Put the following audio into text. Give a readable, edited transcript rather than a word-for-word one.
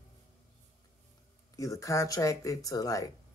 either contracted to like